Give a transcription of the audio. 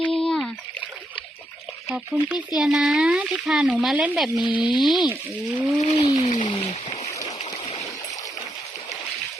ย ขอบคุณพี่เซียนะ ที่พาหนูมาเล่นแบบนี้อุ้ย